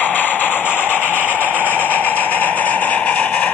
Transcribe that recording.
(no speech)